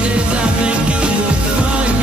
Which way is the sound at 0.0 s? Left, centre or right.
Right.